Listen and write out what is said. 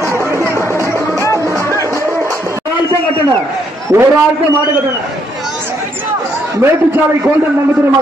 கட்டண ஒரு ஆள் தான் மாடு கட்டண. மேட்டுச்சாலை கோல்டன் தங்கத்துறை.